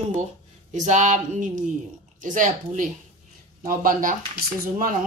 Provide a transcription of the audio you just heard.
Jumbo eza nini? Eza ya poulet. Na obanda assaisonnement na.